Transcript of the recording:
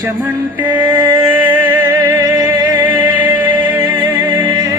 దేశమంటే.